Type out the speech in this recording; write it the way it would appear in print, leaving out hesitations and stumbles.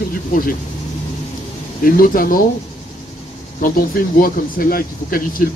Du projet. Et notamment, quand on fait une voie comme celle-là et qu'il faut qualifier le